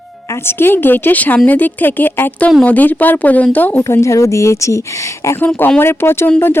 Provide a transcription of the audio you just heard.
আজকে গেটের সামনের দিক থেকে একদম নদীর পাড় পর্যন্ত উঠোন ঝাড়ু দিয়েছি। এখন কোমরে প্রচণ্ড।